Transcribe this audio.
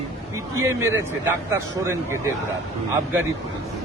পিটিয়ে মেরেছে ডাক্তার সোরেনকে ডেবরার আবগারি পুলিশ।